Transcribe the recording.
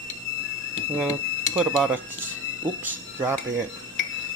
I'm going to put about a, oops, dropping it.